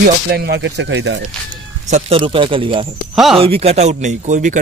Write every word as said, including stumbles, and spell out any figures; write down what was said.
Offline market से खरीदा है, सत्तर रुपए का लिया है। हाँ। कोई भी कटआउट नहीं, कोई भी।